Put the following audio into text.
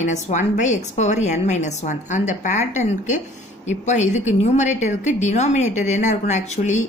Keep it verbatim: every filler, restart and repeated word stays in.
Minus one by x power n minus one. அந்த பேட்டர்னுக்கு இப்போ இதுக்கு நியூமரேட்டருக்கு டினாமினேட்டர் என்ன இருக்கணும்? ஆக்சுவலி.